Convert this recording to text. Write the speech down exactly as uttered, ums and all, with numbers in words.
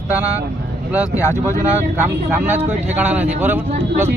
રસ્તાના પ્લસ કે આજુબાજુના ગામ ગામના જ કોઈ ઠેકાણા નથી, બરાબર? પ્લસ.